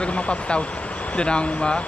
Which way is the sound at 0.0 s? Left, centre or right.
Left.